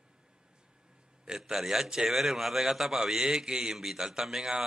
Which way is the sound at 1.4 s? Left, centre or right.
Centre.